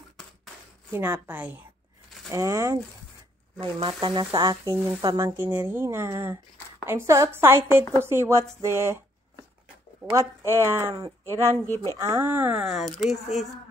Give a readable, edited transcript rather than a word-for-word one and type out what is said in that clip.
Tinapay. And may mata na sa akin yung pamangkin ni Rina. I'm so excited to see what Iran give me. Ah, this is